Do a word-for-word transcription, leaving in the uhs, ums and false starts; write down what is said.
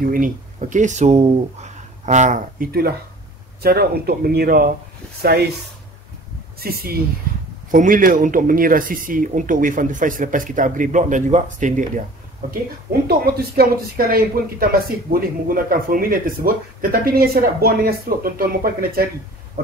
Ini. Okey, so ha, itulah cara untuk mengira saiz C C, formula untuk mengira C C untuk Wave seratus dua puluh lima selepas kita upgrade block dan juga standard dia. Okey, untuk motosikal-motosikal lain pun kita masih boleh menggunakan formula tersebut, tetapi dengan syarat bore dengan stroke tuan-tuan dan puan kena cari.